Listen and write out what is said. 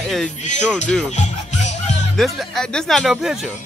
It sure do. This not no picture.